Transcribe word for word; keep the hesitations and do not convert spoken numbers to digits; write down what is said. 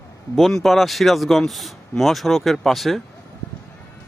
বনপাড়া সিরাজগঞ্জ মহাসড়কের পাশে।